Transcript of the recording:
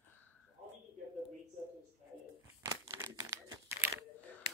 So how did you get the visa to Australia?